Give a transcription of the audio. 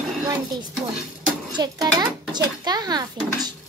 1 tea spoon, చక్కెర చెక్క half inch.